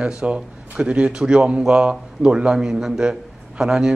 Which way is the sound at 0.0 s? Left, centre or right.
Centre.